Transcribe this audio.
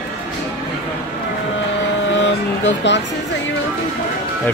Those boxes that you were looking for?